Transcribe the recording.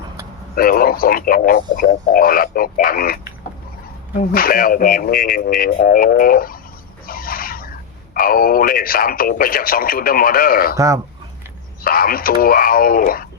เออ วงกลม 26 กับ 29 ละตัวกัน แล้วแบบนี้เอาเลขสามตัวไปจักสองชุดเด้อหมอเด้อ ครับ สามตัวเอา